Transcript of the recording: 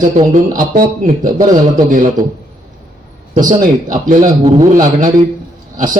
तोंडून आपोआप निघतं, बरं झालं तो गेला तो. तसं नाही, आपल्याला हुरहुर लागणारी अशा.